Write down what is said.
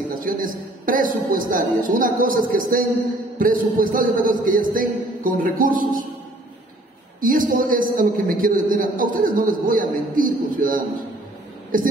Asignaciones presupuestarias. Una cosa es que estén presupuestarias, otra cosa es que ya estén con recursos. Y esto es a lo que me quiero detener. A ustedes no les voy a mentir, conciudadanos. Este